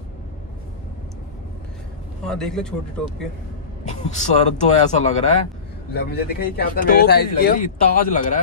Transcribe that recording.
हाँ देख ले छोटी टोपी। सर तो ऐसा लग रहा है। लो मुझे दिखाई क्या पता मेरे साइज की हो। टोपी लग रही, ताज लग रहा है।